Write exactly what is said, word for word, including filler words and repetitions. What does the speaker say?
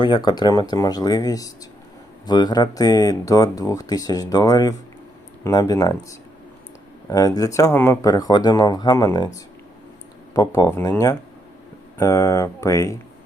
Як отримати можливість виграти до двох тисяч доларів на Binance. Е, Для цього ми переходимо в гаманець, поповнення, е, Pay.